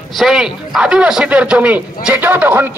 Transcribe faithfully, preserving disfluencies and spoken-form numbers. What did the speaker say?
সেই আদিবাসীদের জমি যে কেউ তখন।